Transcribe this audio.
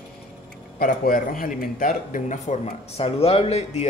Para podernos alimentar de una forma saludable, divertida.